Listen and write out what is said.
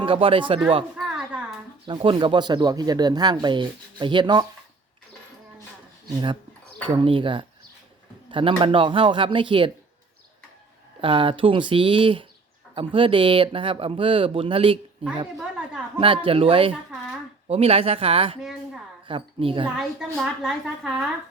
ก็บ่ได้สะดวก ลูกค้าจ้ะ ลางคนก็บ่สะดวกที่จะเดินทางไปเฮ็ดเนาะ แม่นค่ะ นี่ครับ ช่วงนี้ก็ถ้านำบันนอกเฮาครับ ในเขตทุ่งศรีอำเภอเดชนะครับอำเภอบุญทลิกนี่ครับ ไปได้เบิดและจ้ะเพราะ น่าจะรวย มีหลายสาขา โอ้มีหลายสาขา แม่นค่ะ ครับนี่ก็ มีหลายจังหวัดหลายสาขา